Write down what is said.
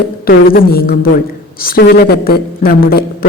തൊഴുതു നീങ്ങുമ്പോൾ ശ്രീലകത്ത് നമ്മുടെ